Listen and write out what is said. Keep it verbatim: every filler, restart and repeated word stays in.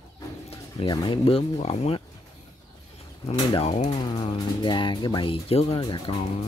Gà mái bướm của ổng á, nó mới đổ ra cái bầy trước á, gà con.